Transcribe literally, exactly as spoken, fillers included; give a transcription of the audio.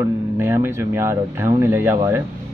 နေရမိတ်ဆွေများတော့ down နေလည်းရပါတယ်။